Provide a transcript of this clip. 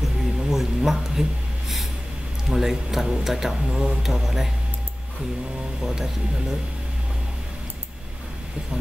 Bởi vì nó mô hình mắc hết, nó lấy toàn bộ tải trọng nó cho vào đây thì nó có giá trị nó lớn. Còn.